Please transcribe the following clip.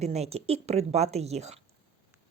Кабінеті і придбати їх.